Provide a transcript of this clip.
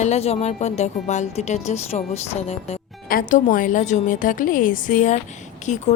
ময়লা জমার পর দেখো বালতিটার জাস্ট অবস্থা দেখো। এত ময়লা জমে থাকলে এসি আর কি করে।